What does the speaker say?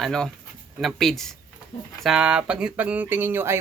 Ano, ng feeds. Sa pagtingin nyo ay